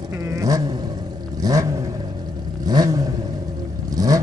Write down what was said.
(no speech)